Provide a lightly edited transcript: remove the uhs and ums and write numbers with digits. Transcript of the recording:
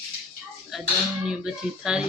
આ જણુની બધી થાળી.